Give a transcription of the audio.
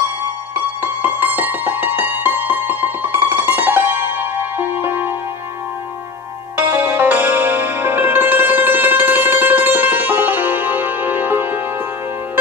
(no speech)